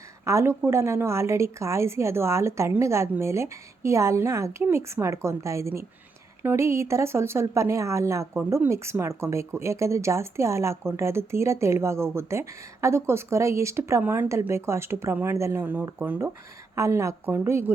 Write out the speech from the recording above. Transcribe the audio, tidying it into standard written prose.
ಹಾಲು ಕೂಡ ನಾನು ಆಲ್ರೆಡಿ ಕಾಯಿಸಿ ಅದು ಹಾಲು ತಣ್ಣಗಾದ ಮೇಲೆ ಈ ಹಾಲನ್ನ ಹಾಕಿ ಮಿಕ್ಸ್ ಮಾಡ್ಕೊತಾ ಇದ್ದೀನಿ. ನೋಡಿ, ಈ ಥರ ಸ್ವಲ್ಪ ಸ್ವಲ್ಪನೇ ಹಾಲನ್ನ ಹಾಕ್ಕೊಂಡು ಮಿಕ್ಸ್ ಮಾಡ್ಕೊಬೇಕು. ಯಾಕಂದರೆ ಜಾಸ್ತಿ ಹಾಲು ಹಾಕ್ಕೊಂಡ್ರೆ ಅದು ತೀರಾ ತೆಳುವಾಗಿ ಹೋಗುತ್ತೆ. ಅದಕ್ಕೋಸ್ಕರ ಎಷ್ಟು ಪ್ರಮಾಣದಲ್ಲಿ ಬೇಕೋ ಅಷ್ಟು ಪ್ರಮಾಣದಲ್ಲಿ ನಾವು ನೋಡಿಕೊಂಡು ಹಾಲನ್ನ ಹಾಕ್ಕೊಂಡು ಈ.